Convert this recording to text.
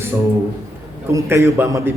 So, kung kayo ba.